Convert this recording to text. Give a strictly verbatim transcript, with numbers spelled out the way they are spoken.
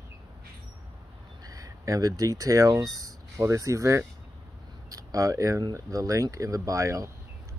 And the details for this event are in the link in the bio.